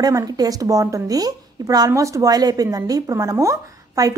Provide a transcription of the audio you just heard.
మనకి టేస్ట్ బాగుంటుంది. ఇప్పుడు ఆల్మోస్ట్ బాయిల్ అయిపోయిందండి. ఇప్పుడు మనము 5 to